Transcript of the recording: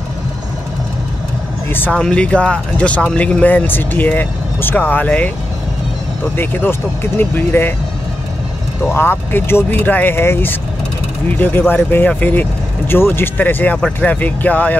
ये शामली का जो शामली की मेन सिटी है उसका हाल है। तो देखिए दोस्तों कितनी भीड़ है। तो आपके जो भी राय है इस वीडियो के बारे में, या फिर जो जिस तरह से यहाँ पर ट्रैफिक क्या या